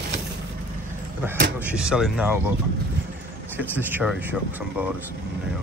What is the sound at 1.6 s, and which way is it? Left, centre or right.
Speech, centre.